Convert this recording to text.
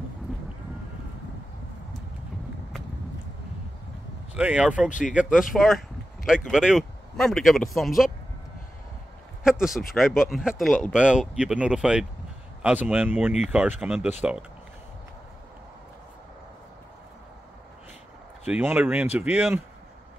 So there you are, folks. So you get this far, like the video, remember to give it a thumbs up, hit the subscribe button, hit the little bell, you'll be notified as and when more new cars come into stock. So you want to arrange a viewing,